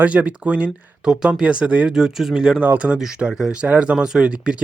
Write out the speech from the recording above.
Ayrıca Bitcoin'in toplam piyasa değeri 400 milyarın altına düştü arkadaşlar. Her zaman söyledik, bir